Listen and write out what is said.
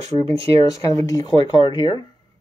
Ruben Tierra is kind of a decoy card here.